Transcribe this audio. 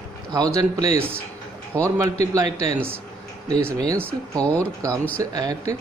Thousand place, 4 multiply tens. This means 4 comes at